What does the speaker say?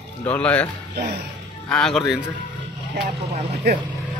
डर लाग्यो यार, आ गर्दै हिँड्छ।